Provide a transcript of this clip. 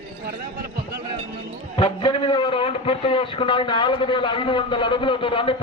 18వ round పూర్తి చేసుకున్నాయి. 4500 అడుగుల దూరాన్ని.